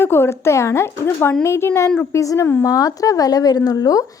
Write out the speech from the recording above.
കുർത്തയാണ്. ഇത് 189 റുപ്പീസിന് മാത്രമേ വില വരുന്നുള്ളൂ.